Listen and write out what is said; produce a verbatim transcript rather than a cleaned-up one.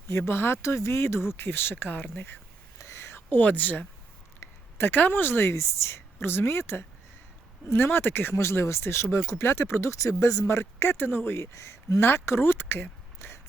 Є багато відгуків шикарних. Отже, така можливість, розумієте? Нема таких можливостей, щоб купляти продукцію без маркетингової накрутки.